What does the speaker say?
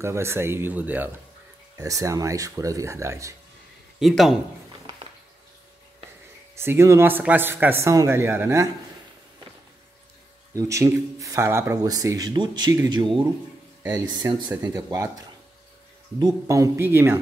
Vai sair vivo dela. Essa é a mais pura verdade. Então, seguindo nossa classificação, galera, né? Eu tinha que falar para vocês do Tigre de Ouro L174, do pão pigmentado.